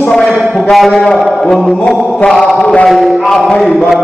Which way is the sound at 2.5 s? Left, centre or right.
Left.